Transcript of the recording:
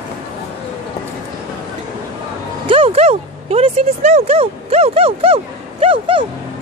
Go, go! You want to see the snow? Go, go, go, go, go, go!